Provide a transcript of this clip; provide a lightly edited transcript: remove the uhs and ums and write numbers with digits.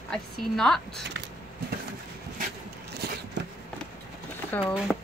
I see not. So.